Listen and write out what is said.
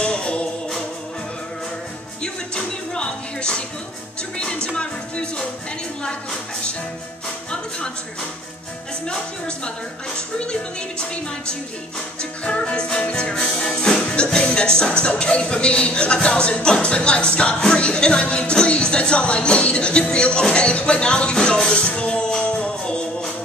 You would do me wrong, Herr Stiefel, to read into my refusal any lack of affection. On the contrary, as Melchior's mother, I truly believe it to be my duty to curb this momentary loss. The thing that sucks okay for me, $1,000 and life scot-free. And I mean, please, that's all I need. You're real okay, right now you know the score.